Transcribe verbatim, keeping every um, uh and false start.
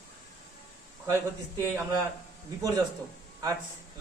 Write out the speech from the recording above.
ক্ষয়ক্ষতিতে আমরা বিপর্যস্ত। আজ।